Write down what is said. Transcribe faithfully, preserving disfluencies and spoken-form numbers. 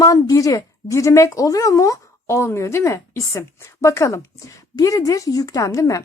Biri, birimek oluyor mu? Olmuyor değil mi? İsim. Bakalım. Biridir yüklem değil mi?